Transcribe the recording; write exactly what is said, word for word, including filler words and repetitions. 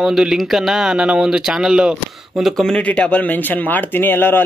ಒಂದು ಲಿಂಕನ್ನು ನನ್ನ ಒಂದು ಚಾನಲ್ ಒಂದು ಕಮ್ಯುನಿಟಿ ಟ್ಯಾಬಲ್ಲಿ ಮೆನ್ಷನ್ ಮಾಡ್ತೀನಿ, ಎಲ್ಲರೂ.